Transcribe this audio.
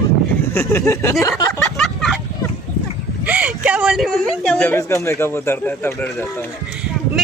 क्या बोल रही मम्मी, क्या बोल जब इसका मेकअप उतरता है तब डर जाता हूँ।